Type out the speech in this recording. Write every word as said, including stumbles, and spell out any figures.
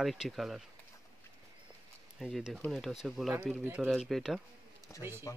আরেকটি কালার, এই যে দেখুন, এটা হচ্ছে গোলাপির ভিতরে আসবে এটা।